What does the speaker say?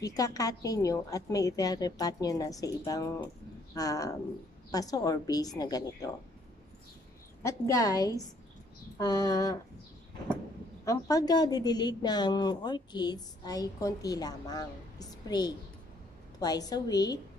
Ika-cut ninyo at may i-repot nyo na sa ibang paso or base na ganito. At guys, ang pagdidilig ng orchids ay konti lamang. Spray twice a week.